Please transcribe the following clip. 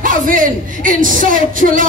Having in South Trelawney.